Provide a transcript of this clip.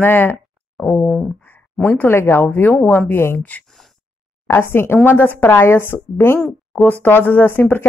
Né? Muito legal, viu? O ambiente. Assim, uma das praias bem gostosas, assim, porque